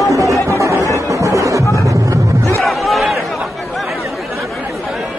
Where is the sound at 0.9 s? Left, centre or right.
Right.